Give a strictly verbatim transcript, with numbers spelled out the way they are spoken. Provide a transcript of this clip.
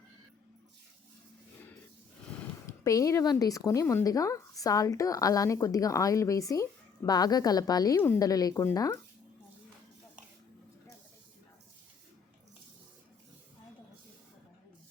పేని రవ్వను తీసుకొని ముందుగా సాల్ట్ అలానే కొద్దిగా ఆయిల్ వేసి బాగా కలపాలి, ఉండలు లేకుండా.